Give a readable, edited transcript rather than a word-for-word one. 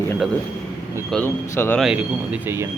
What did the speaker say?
ചെയ്യേണ്ടത്. മിക്കതും സദറായിരിക്കും ഇത് ചെയ്യേണ്ടത്.